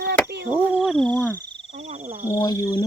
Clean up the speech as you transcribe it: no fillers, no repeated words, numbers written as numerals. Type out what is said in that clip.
โอ้ยงัว ไปทางไหน งัวอยู่